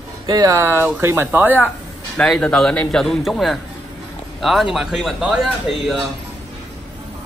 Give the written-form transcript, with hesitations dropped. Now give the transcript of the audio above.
Cái khi mà tới á, đây từ từ anh em chờ tôi một chút nha. Đó, nhưng mà khi mà tới á thì.